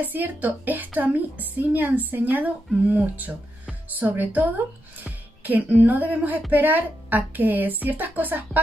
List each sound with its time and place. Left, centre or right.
0.0 s a woman's voice: right
5.0 s music: right
6.5 s a woman's voice: right